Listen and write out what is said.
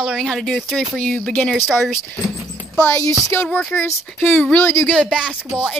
Learning how to do a three for you beginner starters. But you skilled workers who really do good at basketball.